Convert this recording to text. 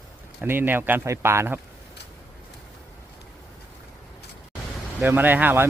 อันนี้แนวการไฟป่านะครับ เดินมาได้ 500